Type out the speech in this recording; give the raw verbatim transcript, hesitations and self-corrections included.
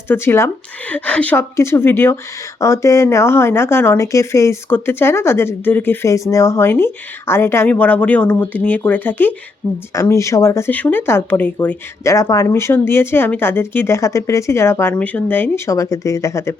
ছিলাম। সব কিছু ভিডিওতে নেওয়া হয় না, কারণ অনেকে ফেস করতে চায় না, তাদেরকে ফেস নেওয়া হয়নি। আর এটা আমি বরাবরই অনুমতি নিয়ে করে থাকি, আমি সবার কাছে শুনে তারপরেই করি। যারা পারমিশন দিয়েছে আমি তাদেরকেই দেখাতে পেরেছি, যারা পারমিশন দেয়নি সবাইকে দেখাতে।